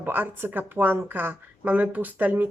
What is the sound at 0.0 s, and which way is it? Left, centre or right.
A woman's voice, right.